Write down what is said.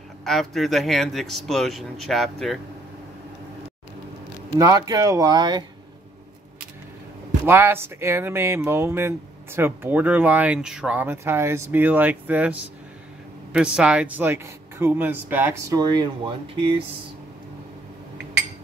After the hand explosion chapter. Not gonna lie, last anime moment to borderline traumatize me like this, besides like Kuma's backstory in One Piece.